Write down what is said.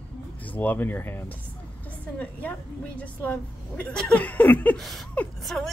He's loving your hand. Just in the, yep, we just love. So.